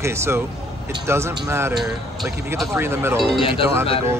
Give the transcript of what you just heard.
It doesn't matter. If you get the 3 in the middle, you don't have the gold.